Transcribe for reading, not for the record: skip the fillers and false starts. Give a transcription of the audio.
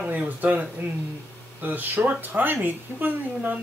It was done in the short time. He wasn't even on.